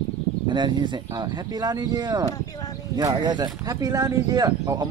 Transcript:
And then he said, "Happy Lao New Year." Happy Lao New Year. Yeah, Happy Lao New Year.